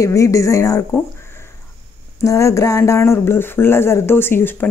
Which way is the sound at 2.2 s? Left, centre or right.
Left.